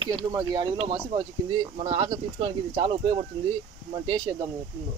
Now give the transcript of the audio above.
మనకి అడవిలో మసిపాము చిక్కింది. మన ఆకలి తీర్చుకోవడానికి ఇది చాలా ఉపయోగపడుతుంది. మనం టేస్ట్ చేద్దాం ఎట్లుందో.